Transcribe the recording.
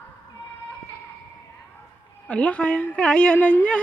Ala, kayang-kaya na niya.